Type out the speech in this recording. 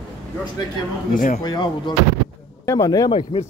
Još neki mogu da se pojavu dole. Nema ih, Mirce.